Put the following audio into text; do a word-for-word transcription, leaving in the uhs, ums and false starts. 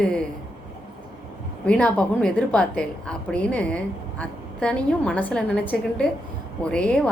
வீணா போகும்னு எதிர்பார்த்தேன் அப்படின்னு அத்தனையும் மனசில் நினச்சிக்கிண்டு ஒரே.